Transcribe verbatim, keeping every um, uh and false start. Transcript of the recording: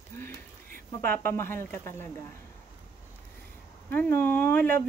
Mapapamahal ka talaga. Ano, love.